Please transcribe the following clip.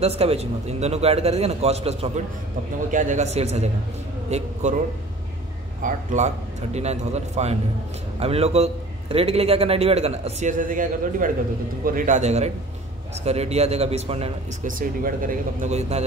10 का बेचूंगा। तो इन दोनों को ऐड कर देंगे ना, cost plus profit, तो अपने को क्या आ जाएगा, सेल्स आ जाएगा 1,08,39,500। अब इन लोग को रेट के लिए क्या करना है, डिवाइड करना है। 80,000 से क्या करते हो, डिवाइड करते हो, तो तुमको रेट आ जाएगा, राइट। इसका रेट ये आ जाएगा 20.9, इसको इससे डिवाइड करेंगे तो अपने को इतना।